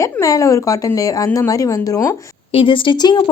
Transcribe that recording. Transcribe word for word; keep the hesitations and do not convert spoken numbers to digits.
மேலே ஒரு cotton layer அந்த மாதிரி வந்துடும். இது ஸ்டிச்சிங்கை.